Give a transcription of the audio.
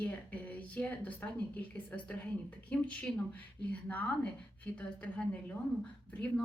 Є достатня кількість естрогенів. Таким чином, лігнани, фітоестрогени льону.